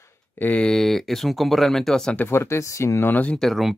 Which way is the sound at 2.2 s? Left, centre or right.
Left.